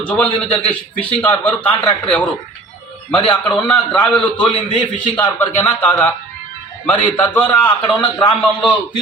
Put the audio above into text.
జువ్వలదిన్నె జరిగే fishing harbour contractor ఎవరు? మరి అక్కడ ఉన్న గ్రావెలు తోలింది ఫిషింగ్ హార్బర్కేనా కాదా? మరి తద్వారా అక్కడ ఉన్న గ్రామంలో